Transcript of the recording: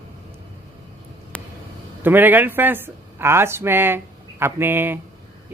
तो मेरे garden friends, आज मैं अपने